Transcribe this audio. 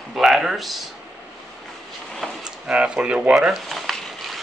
Bladders for your water.